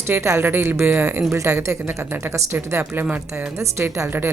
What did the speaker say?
State already ಇಲ್ಲಿ inbuilt ಆಗುತ್ತೆ, ಯಾಕೆಂದರೆ ಕರ್ನಾಟಕ ಸ್ಟೇಟ್ದೇ ಅಪ್ಲೈ ಮಾಡ್ತಾ ಇರೋದ್ರೆ ಸ್ಟೇಟ್ ಆಲ್ರೆಡಿ.